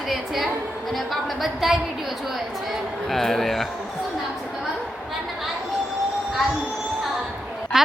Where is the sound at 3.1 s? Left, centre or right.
Centre.